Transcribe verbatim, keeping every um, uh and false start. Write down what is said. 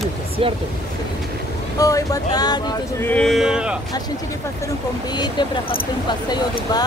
Certo? Oi, boa tarde, todo mundo. A gente quer fazer um convite para fazer um passeio do